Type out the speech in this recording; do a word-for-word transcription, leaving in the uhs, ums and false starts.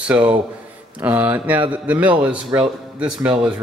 So uh, now the, the mill is, rel this mill is